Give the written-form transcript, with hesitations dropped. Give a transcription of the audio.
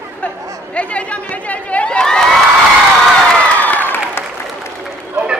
এই যে, এই যে আমি, এই যে, এই যে, এই যে। ওকে।